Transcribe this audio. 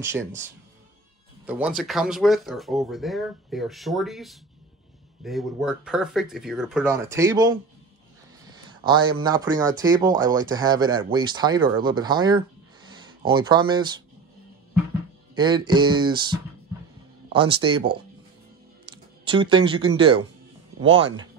The ones it comes with are over there. They are shorties. They would work perfect if you're going to put it on a table. I am not putting it on a table. I would like to have it at waist height or a little bit higher. Only problem is it is unstable. Two things you can do. One,